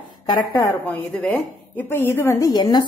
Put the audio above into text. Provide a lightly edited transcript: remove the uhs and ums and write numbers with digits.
கரெக்டா இருக்கும் இதுவே. இப்ப இது வந்து எண்ணெய்.